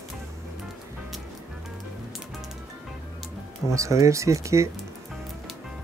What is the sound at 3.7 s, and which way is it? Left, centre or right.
Speech, right.